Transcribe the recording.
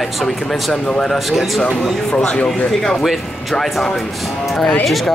So we convinced them to let us get some frozen yogurt with dry toppings. All right, just got